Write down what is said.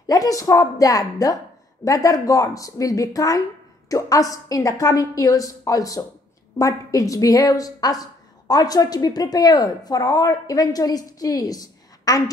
Let us hope that the weather gods will be kind to us in the coming years also. But it behoves us also to be prepared for all eventualities and